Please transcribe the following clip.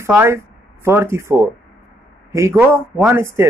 5 44. He go one step.